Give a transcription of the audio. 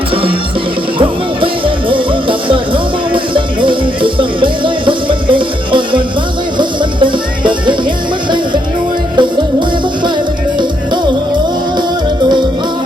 บุญบั้งไฟเดือนหกกลับบ้านเฮามาบุญเดือนหก จุดบั้งไฟก้อยฝนมันตก อ่อนวอนฟ้าก้อยฝนมันตก ตกแฮงๆ มันแต่งเป็นหน่วย ตกห้วยๆ บั้งไฟมันมี โอ้โห ละโน